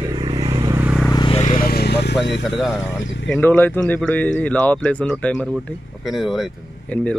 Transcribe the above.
అంటే నాకు మస్తు పని చేసినట్టుగా అనిపిస్తుంది. ఎన్ని రోజులు అవుతుంది ఇప్పుడు ఇది లావా ప్లేస్ ఉన్న టైమర్ కొట్టి? ఒక 8 రోజులు అవుతుంది. 8.